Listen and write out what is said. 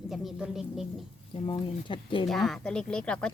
จะมีต้นเล็กๆนี่ จะมองเห็นชัดเจน จ้า เนาะ ต้นเล็กๆเราก็